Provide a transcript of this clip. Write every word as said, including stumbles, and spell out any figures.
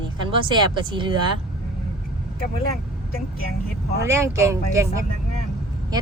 คันบ่แซ่บก็สิเหลือ กับมื้อแรงจังแกงเฮ็ดเพาะ มื้อแลงแกง ไป แกงเห็ด สำนักงาน เฮ็ด